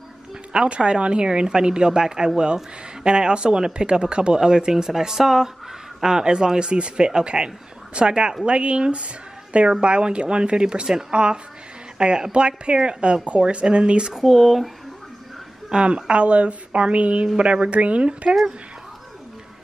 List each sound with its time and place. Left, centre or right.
0.5 s speech: right
14.1 s speech: centre
15.7 s speech: right